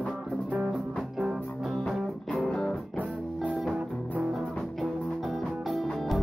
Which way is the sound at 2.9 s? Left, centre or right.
Left.